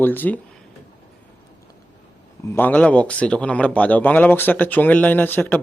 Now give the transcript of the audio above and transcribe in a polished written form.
বলছি, বাংলা বক্সে যখন আমরা বাজাবো, বাংলা বক্সে একটা চোঙের লাইন আছে, একটা।